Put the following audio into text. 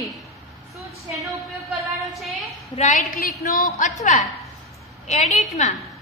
શું શેનો ઉપયોગ કરવાનો છે? રાઈટ ક્લિકનો અથવા એડિટમાં.